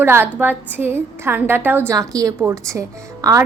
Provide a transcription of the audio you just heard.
রাত বাজছে, ঠান্ডাটাও জাঁকিয়ে পড়ছে। আর।